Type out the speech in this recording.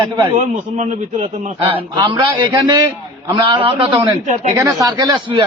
মুসলমানের ভিতরে আমরা এখানে আমরা কথা শুনেন, এখানে সার্কেল এসপি।